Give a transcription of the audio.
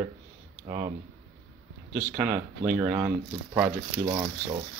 Just kind of lingering on the project too long. So.